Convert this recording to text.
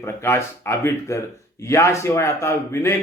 प्रकाश आबिटकर याशिवाय आता विनय.